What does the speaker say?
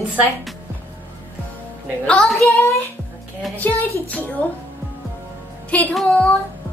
Chính xác. Đừng có. Ok. Ok. Chơi thì chịu. Thì thua.